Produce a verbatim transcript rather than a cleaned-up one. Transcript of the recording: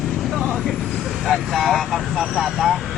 Kahit sa kalsada.